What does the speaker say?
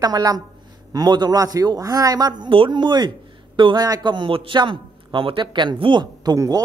125, một dòng loa xíu 2m40 từ 22 100 và một tép kèn vua thùng gỗ.